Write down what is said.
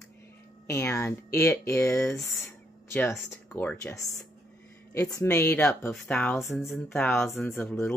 And it is just gorgeous. It's made up of thousands and thousands of little